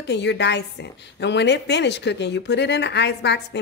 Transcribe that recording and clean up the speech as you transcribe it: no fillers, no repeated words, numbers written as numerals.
You're dicing. And when it finished cooking, you put it in the icebox.